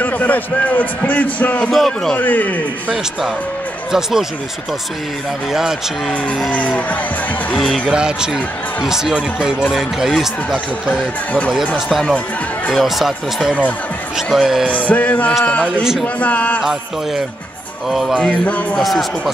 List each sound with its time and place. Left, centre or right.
0.0 s speech: left
1.7 s speech: centre
2.1 s speech: left
3.9 s speech: centre
5.5 s speech: centre
6.5 s music: left
7.5 s speech: centre
7.9 s speech: centre
10.9 s speech: left
12.7 s speech: centre
14.7 s speech: left
17.8 s speech: centre
18.2 s music: left
18.8 s speech: centre